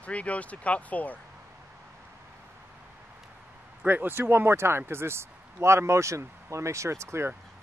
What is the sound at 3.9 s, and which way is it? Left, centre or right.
Speech, right.